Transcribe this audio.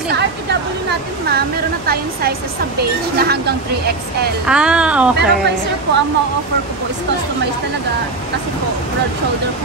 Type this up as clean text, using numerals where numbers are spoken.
Sa RTW natin, ma'am, meron na tayong sizes sa beige na hanggang 3XL. Ah, okay. Pero kay sir po, ang ma-offer ko po is customized talaga kasi po broad shoulder po.